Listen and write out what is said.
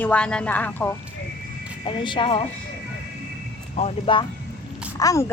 Iniwanan na ako. Ano siya, oh. Oh, di ba? Ang